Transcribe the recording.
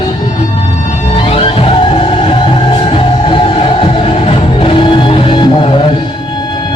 Maharaj.